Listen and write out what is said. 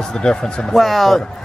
The difference in the fourth quarter?